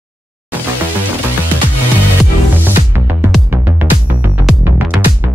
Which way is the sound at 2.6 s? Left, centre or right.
Centre.